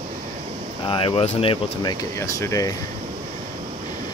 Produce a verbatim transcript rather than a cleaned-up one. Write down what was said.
I wasn't able to make it yesterday.